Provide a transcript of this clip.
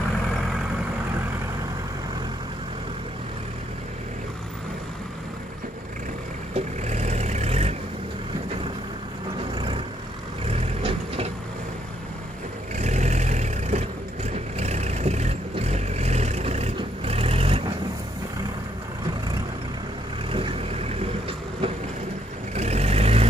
(no speech)